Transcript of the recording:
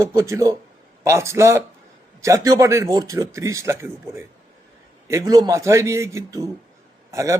ছিল 5 লাখ, জাতীয় পার্টির ভোট ছিল 30 লাখের উপরে। এগুলো মাথায় নিয়েই কিন্তু আগামী।